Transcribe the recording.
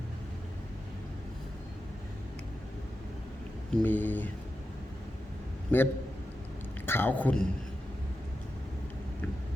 มี เม็ด ขาวขุ่น